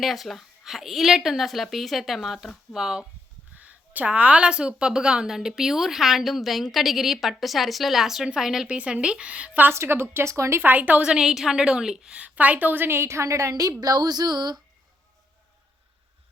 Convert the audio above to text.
అసలు హైలైట్ ఉంది అసలు పీస్ అయితే మాత్రం. వావ్, చాలా సూపర్గా ఉందండి. ప్యూర్ హ్యాండ్లూమ్ వెంకటగిరి పట్టు శారీస్లో last and final piece అండి. ఫాస్ట్గా బుక్ చేసుకోండి. 5800 ఓన్లీ, 5800 అండి. బ్లౌజు.